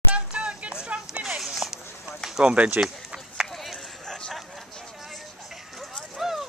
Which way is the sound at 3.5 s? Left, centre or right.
Centre.